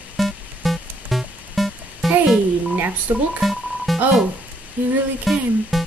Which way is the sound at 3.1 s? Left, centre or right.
Right.